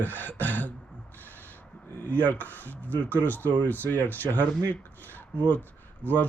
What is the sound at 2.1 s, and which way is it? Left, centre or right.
Speech, left.